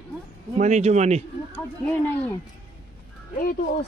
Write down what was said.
Money जो money. ये नहीं है, ये तो।